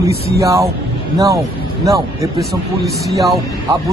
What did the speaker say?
Policial, não, não, repressão policial, abuso.